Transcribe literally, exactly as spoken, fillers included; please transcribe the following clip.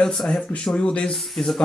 Else I have to show you this is a